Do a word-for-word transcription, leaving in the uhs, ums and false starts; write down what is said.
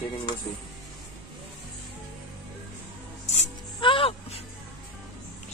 Chega em você. Ah!